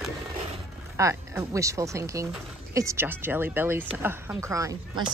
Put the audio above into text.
Wishful thinking. It's just Jelly Bellies. Oh, I'm crying. My